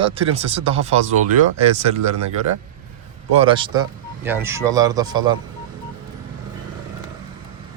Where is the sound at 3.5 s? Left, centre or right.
Centre.